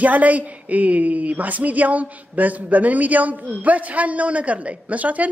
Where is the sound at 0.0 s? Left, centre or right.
Right.